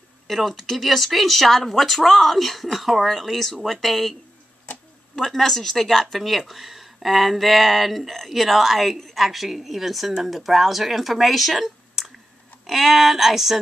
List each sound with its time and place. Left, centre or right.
0.3 s speech: centre